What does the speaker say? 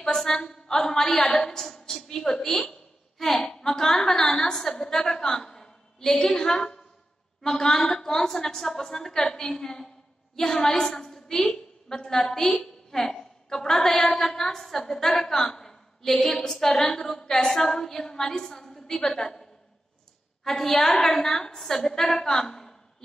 पसंद और हमारी आदत में छिपी होती है। मकान बनाना सभ्यता का काम है, लेकिन हम मकान का कौन सा नक्शा पसंद करते हैं यह हमारी संस्कृति बतलाती है। कपड़ा तैयार करना सभ्यता का काम है, लेकिन उसका रंग रूप कैसा हो यह हमारी संस्कृति बताती है। हथियार गढ़ना सभ्यता का काम है।